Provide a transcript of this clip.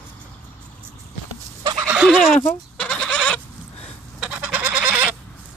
No.